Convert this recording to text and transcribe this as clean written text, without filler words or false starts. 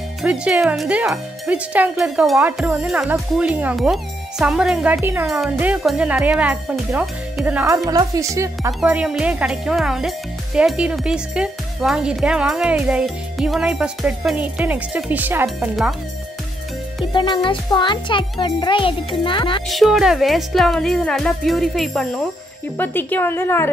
Fridge வந்து fridge டேங்க்கில் இருக்க வாட்டர் வந்து நல்லா கூலிங் ஆகும். சம்மருங்காட்டி நாங்கள் வந்து கொஞ்சம் நிறையாவே ஆட் பண்ணிக்கிறோம். இது நார்மலாக ஃபிஷ்ஷு அக்வாரியம்லேயே கிடைக்கும். நான் வந்து 30 ருபீஸ்க்கு வாங்கியிருக்கேன். வாங்க இதை ஈவனாக இப்போ ஸ்ப்ரெட் பண்ணிவிட்டு next fish add பண்ணலாம். இப்போ நாங்கள் ஸ்பாஞ்ச் ஆட் பண்ணுறோம். எதுக்குன்னா ஃபிஷ்ஷோட வேஸ்ட்லாம் வந்து இது நல்லா ப்யூரிஃபை பண்ணும். இப்போதைக்கு வந்து நான்